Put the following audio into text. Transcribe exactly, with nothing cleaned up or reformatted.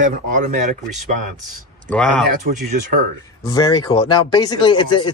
Have an automatic response. Wow. And that's what you just heard. Very cool. Now, basically, it's a,